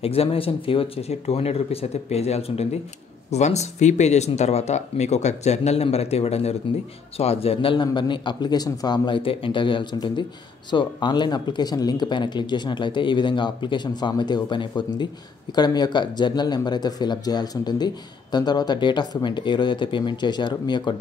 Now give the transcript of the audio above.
Examination fee వచ్చేసి 200 rupees అయితే pay చేయాల్సి ఉంటుంది. Once fee pay చేసిన తర్వాత మీకు ఒక జర్నల్ నెంబర్ అయితే ఇవ్వడం జరుగుతుంది. సో ఆ జర్నల్ నెంబర్ని అప్లికేషన్ ఫామ్లో అయితే ఎంటర్ చేయాల్సి ఉంటుంది. So online application link పైన క్లిక్ చేసినట్లయితే ఈ విధంగా అప్లికేషన్ ఫామ్ అయితే ఓపెన్ అయిపోతుంది. ఇక్కడ మీ యొక్క జర్నల్ నెంబర్ అయితే ఫిలప్ చేయాల్సి ఉంటుంది. దాని తర్వాత date of payment, ఏ రోజైతే పేమెంట్ చేశారో మీ యొక్క